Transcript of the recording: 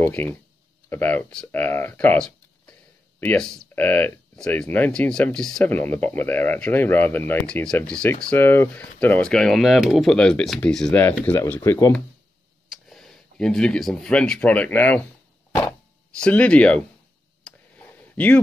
Talking about cars. But yes, it says 1977 on the bottom of there, actually, rather than 1976, so don't know what's going on there, but we'll put those bits and pieces there because that was a quick one. You're going to look at some French product now. Selidio. You